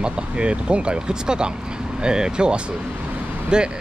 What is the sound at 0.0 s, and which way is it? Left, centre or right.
Speech, right.